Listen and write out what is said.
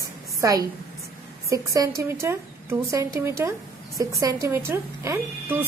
Size 6 cm, 2 cm, 6 cm and 2